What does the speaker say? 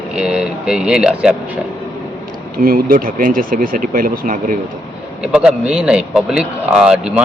ते येईल अशी अपेक्षा आहे. तुम्ही उद्धव ठाकरे यांच्या सभेसाठी पहिल्यापासून आग्रही होता. हे बघा, मी नाही, पब्लिक डिमांड.